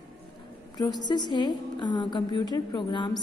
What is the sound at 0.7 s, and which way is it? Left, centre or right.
A woman's voice, centre.